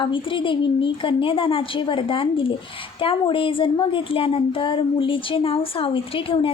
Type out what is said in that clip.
सावित्रीदेवींनी कन्यादानाचे वरदान दिले. त्यामुळे जन्म घेतल्यानंतर मुलीचे नाव सावित्री ठेवण्यात.